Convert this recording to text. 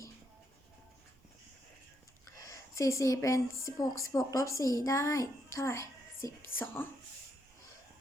4 4 เป็น 16 16 ลบ 4 ได้เท่าไหร่ 12